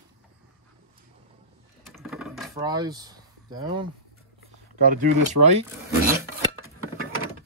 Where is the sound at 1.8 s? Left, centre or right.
Centre.